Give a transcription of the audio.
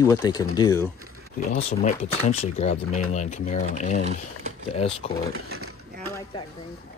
What they can do. We also might potentially grab the mainline Camaro and the Escort. Yeah, I like that green.